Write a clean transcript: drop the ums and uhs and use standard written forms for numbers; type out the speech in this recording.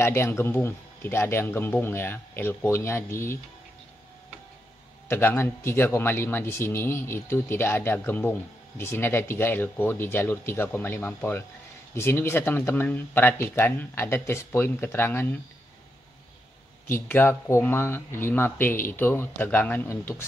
Ada yang gembung, tidak ada yang gembung ya. Elko-nya di tegangan 3,5 di sini itu tidak ada gembung. Di sini ada 3 elko di jalur 3,5 volt. Di sini bisa teman-teman perhatikan ada test point keterangan 3,5 P, itu tegangan untuk